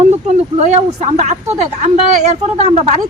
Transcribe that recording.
বন্দুক টন্দুক লইয়া উঠছে। আমরা আত্মদেখ, আমরা এরপরে তো আমরা বাড়ি।